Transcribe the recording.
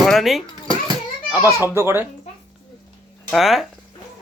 মহারানী আবার শব্দ করে। হ্যাঁ।